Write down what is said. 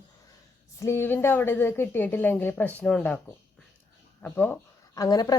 സ്ലീവിന്റെ അവിടെ ഇത് കിട്ടിയിട്ടില്ലെങ്കിൽ പ്രശ്നം ഉണ്ടാക്കും. അപ്പോൾ അങ്ങനെ.